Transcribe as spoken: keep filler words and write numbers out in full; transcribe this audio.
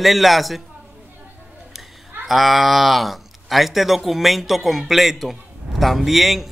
El enlace a, a este documento completo. También.